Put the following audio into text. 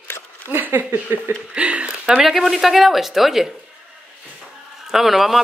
Ah, mira qué bonito ha quedado esto, oye. Vámonos, vamos a